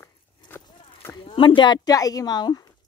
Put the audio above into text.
Mendadak iki mau.